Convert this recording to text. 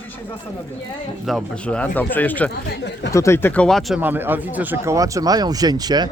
Dobrze, dobrze. Jeszcze tutaj te kołacze mamy, a widzę, że kołacze mają wzięcie.